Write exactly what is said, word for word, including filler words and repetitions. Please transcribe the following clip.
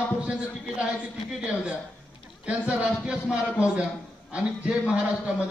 महापुरुषांचं ticket आहे ते ticket येऊ द्या, त्यांचं राष्ट्रीय स्मारक होऊ द्या आणि जे महाराष्ट्रामध्ये.